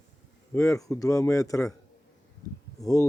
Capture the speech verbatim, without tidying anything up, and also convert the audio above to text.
Верху два метра. Голий.